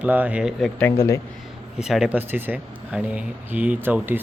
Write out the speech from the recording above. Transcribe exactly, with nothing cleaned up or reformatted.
हे रेक्टँगल आहे, ही साडे पस्तीस आहे आणि ही चौतीस.